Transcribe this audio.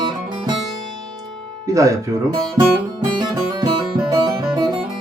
Bir daha yapıyorum.